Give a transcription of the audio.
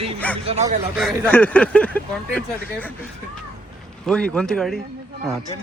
मम्मीचं नाव घ्यायला होतं कॉन्टेंटसाठी काही पण. हो, ही कोणती गाडी? हा.